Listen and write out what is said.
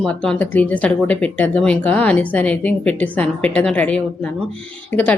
మొత్తం అంతా క్లీన్ చేసి తడిగుడ్డ పెట్టేద్దాము ఇంకా అనేసి అని అయితే ఇంక పెట్టేస్తాను. పెట్టేద్దాం రెడీ అవుతున్నాను. ఇంకా.